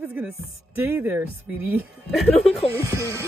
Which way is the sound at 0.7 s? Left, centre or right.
Centre.